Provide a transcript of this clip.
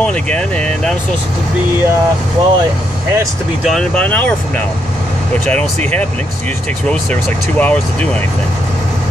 Again, and I'm supposed to be, well, I asked to be done in about an hour from now, which I don't see happening because it usually takes road service like 2 hours to do anything.